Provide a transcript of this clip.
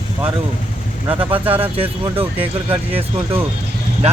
వారు వ్రతప్రచారం చేసుకుంటూ కేకులు కట్ చేసుకుంటూ.